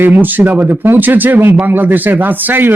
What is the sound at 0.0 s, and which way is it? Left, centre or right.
Speech, right.